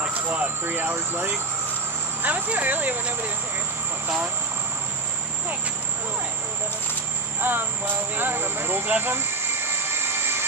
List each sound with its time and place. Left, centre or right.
0.0 s vehicle: right
0.7 s speech: right
2.2 s speech: right
7.4 s speech: right
9.8 s helicopter: right